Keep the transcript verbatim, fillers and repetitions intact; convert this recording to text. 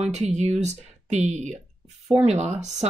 Going to use the formula sum.